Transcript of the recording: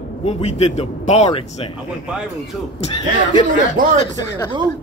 When we did the bar exam. I went viral too. Yeah, I did the bar exam, Lou.